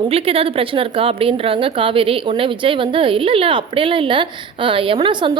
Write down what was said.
உங்களுக்கு ஏதாவது பிரச்சனை இருக்கா அப்படின்றாங்க காவேரி. உடனே விஜய் வந்து இல்லை இல்லை அப்படியெல்லாம் இல்லை, யமுனா.